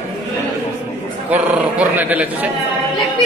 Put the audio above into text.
Kor, kor na dele tu se.